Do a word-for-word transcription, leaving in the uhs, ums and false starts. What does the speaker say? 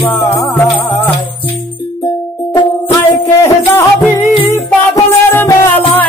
পায়। আয় কে যাবি পাগলের মেলায়।